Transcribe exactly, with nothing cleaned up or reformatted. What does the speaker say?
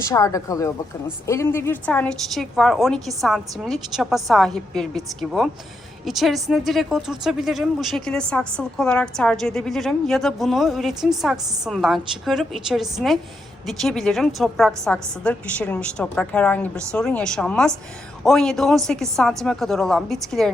Dışarıda kalıyor bakınız. Elimde bir tane çiçek var. on iki santimlik çapa sahip bir bitki bu. İçerisine direkt oturtabilirim. Bu şekilde saksılık olarak tercih edebilirim. Ya da bunu üretim saksısından çıkarıp içerisine dikebilirim. Toprak saksıdır. Pişirilmiş toprak, herhangi bir sorun yaşanmaz. on yedi on sekiz santime kadar olan bitkilerin